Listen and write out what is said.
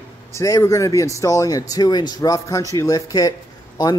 Today we're going to be installing a 2-inch Rough Country lift kit on